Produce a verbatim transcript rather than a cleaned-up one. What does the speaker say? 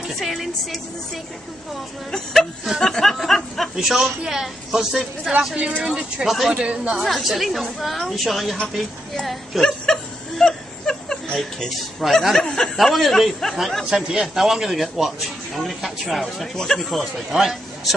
I'm failing to see it in the secret compartment. Are you sure? Yeah. Positive? You'll have to ruined a trick Nothing? by doing that. It's actually not though. You sure? You're happy? Yeah. Good. Eight kids. Right, now, now what I'm going to do, right, it's empty, yeah. Now what I'm going to get, watch. I'm going to catch you out. So you have to watch me closely, alright? So.